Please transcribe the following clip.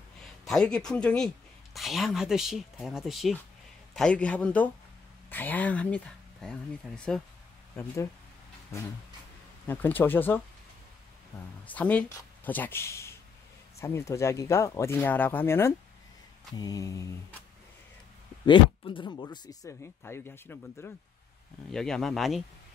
다육이 품종이 다양하듯이 다육이 화분도 다양합니다. 다양합니다. 그래서 여러분들 그냥 근처 오셔서 3일 도자기, 3일 도자기가 어디냐라고 하면은 외국 분들은 모를 수 있어요. 다육이 하시는 분들은 여기 아마 많이.